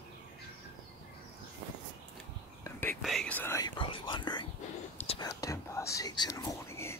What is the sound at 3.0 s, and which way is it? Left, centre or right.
Speech, centre.